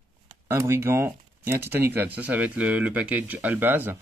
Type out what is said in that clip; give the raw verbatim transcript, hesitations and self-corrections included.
Un brigand et un Titaniklad. Ça, ça va être le, le package Albaz.